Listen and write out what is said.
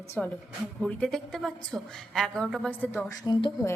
চলো, ঘড়িতে দেখতে পাচ্ছ 11টা বাজতে 10 কিন্তু হয়ে।